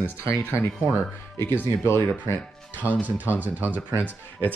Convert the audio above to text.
In this tiny, tiny corner, it gives me the ability to print tons and tons and tons of prints. It's